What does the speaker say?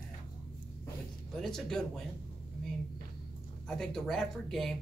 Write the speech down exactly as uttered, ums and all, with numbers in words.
But, but it's a good win. I mean, I think the Radford game.